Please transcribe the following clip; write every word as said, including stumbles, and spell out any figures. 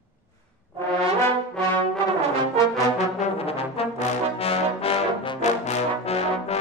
(no speech)